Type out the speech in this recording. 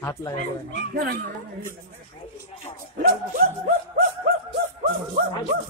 हाथ लगा।